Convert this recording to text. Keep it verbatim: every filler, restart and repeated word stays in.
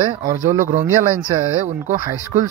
और जो लोग रोंगिया लाइन से आए हैं उनको हाई स्कूल।